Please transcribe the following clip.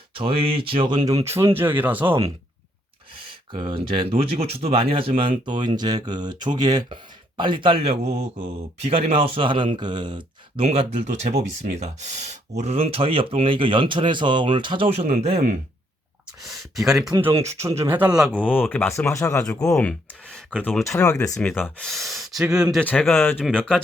저희 지역은 좀 추운 지역이라서 그 이제 노지고추도 많이 하지만 또 이제 그 조기에 빨리 따려고 그 비가림 하우스 하는 그 농가들도 제법 있습니다. 오늘은 저희 옆 동네 이거 연천에서 오늘 찾아오셨는데 비가림 품종 추천 좀 해달라고 이렇게 말씀하셔가지고 그래도 오늘 촬영하게 됐습니다. 지금 이제 제가 지금 몇 가지.